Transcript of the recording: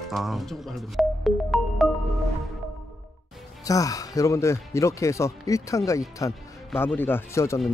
아. 엄청 빠르. 자, 여러분들 이렇게 해서 1탄과 2탄 마무리가 지어졌는데.